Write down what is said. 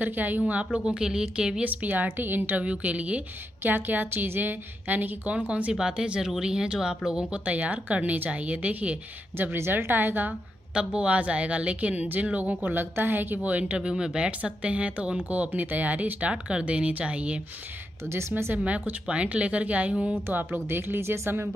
करके आई हूँ आप लोगों के लिए KVS PRT interview के लिए क्या क्या चीज़ें, यानी कि कौन कौन सी बातें ज़रूरी हैं जो आप लोगों को तैयार करनी चाहिए। देखिए, जब रिज़ल्ट आएगा तब वो आ जाएगा, लेकिन जिन लोगों को लगता है कि वो इंटरव्यू में बैठ सकते हैं तो उनको अपनी तैयारी स्टार्ट कर देनी चाहिए। तो जिसमें से मैं कुछ पॉइंट लेकर के आई हूँ, तो आप लोग देख लीजिए। सम।